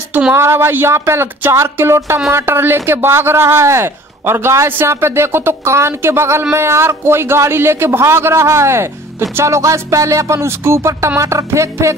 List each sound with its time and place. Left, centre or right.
0.3 s speech: right